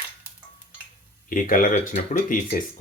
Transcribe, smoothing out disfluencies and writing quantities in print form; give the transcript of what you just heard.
ఈ కలర్ వచ్చినప్పుడు తీసేసుకో.